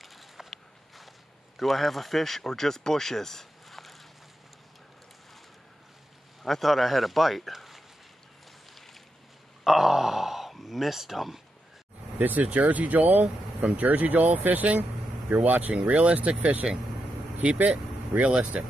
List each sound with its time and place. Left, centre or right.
0.0 s walk: centre
1.6 s speech: centre
6.4 s speech: centre
9.7 s a sound: centre
12.2 s speech: right
14.8 s vehicle: right
15.7 s speech: right
16.6 s speech: centre
17.6 s speech: right